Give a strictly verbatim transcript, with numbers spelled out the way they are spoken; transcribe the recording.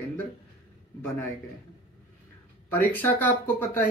केंद्र बनाए गए हैं। परीक्षा का आपको पता ही।